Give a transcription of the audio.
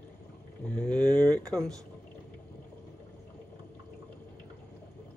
Here it comes.